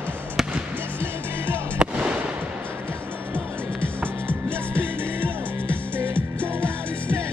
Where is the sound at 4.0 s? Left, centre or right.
Right.